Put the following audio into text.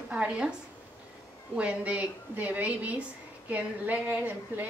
Areas when the babies can learn and play.